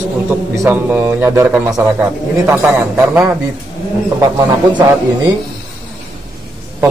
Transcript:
Untuk bisa menyadarkan masyarakat. Ini tantangan karena di tempat manapun saat ini.